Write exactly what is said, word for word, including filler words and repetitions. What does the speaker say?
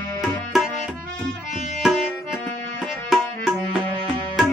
(no speech)